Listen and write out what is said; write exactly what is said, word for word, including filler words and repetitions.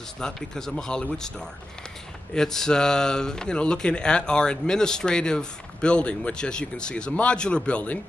It's not because I'm a Hollywood star. It's, uh, you know, looking at our administrative building, which, as you can see, is a modular building.